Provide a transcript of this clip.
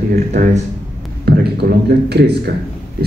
Libertades para que Colombia crezca.